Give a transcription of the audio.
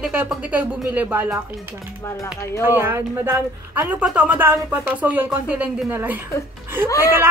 Kayo, pag di kayo bumili, bala kayo dyan. Bala kayo. Ayan, madami. Ano pa to? Madami pa to. So, yun, konti lang dinala yun. May